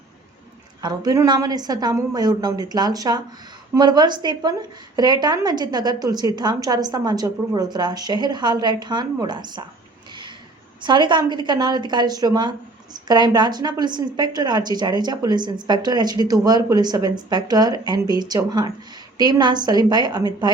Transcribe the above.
આરોપીનું નામ અને સરનામું: મયુર નવનીતલાલ શાહ, ઉંમર વર્ષ 53, રહેઠાણ મનજીતનગર, તુલસીધામ ચાર રસ્તા, માંજલપુર, વડોદરા શહેર, હાલ રહેઠાણ મોડાસા. સારી કામગીરી કરનાર અધિકારીશ્રીઓમાં ક્રાઇમ બ્રાન્ચના police inspector R G Jadeja, police inspector HD Tuvar, police sub inspector NB Chauhan, ટીમના સલીમભાઈ, અમિતભાઈ.